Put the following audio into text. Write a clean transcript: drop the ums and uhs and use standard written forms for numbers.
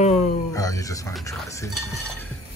Oh, you just want to try. See.